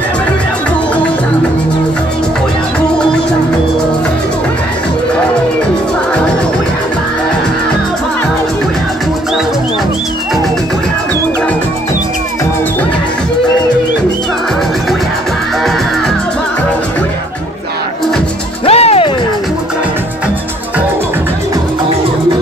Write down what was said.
Hey!